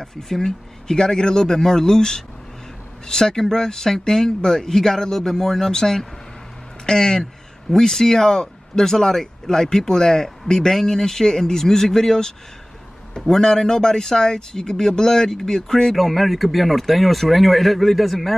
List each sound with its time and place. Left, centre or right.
0.0 s speech: centre
16.0 s speech: centre